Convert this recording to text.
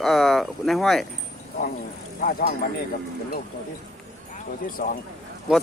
ในห้อย ท้องถ้าท้องมันนี่ก็เป็นลูกตัวที่สอง บ่